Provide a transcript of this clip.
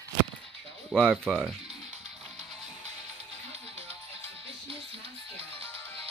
Wi-Fi.